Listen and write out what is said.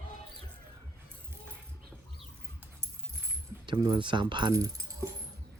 จำนวน 3,000